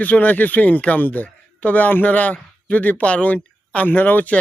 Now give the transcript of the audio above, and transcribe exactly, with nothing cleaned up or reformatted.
কিছু না কিছু ইনকাম দেয়। তবে আপনারা যদি পারেন, আপনারাও।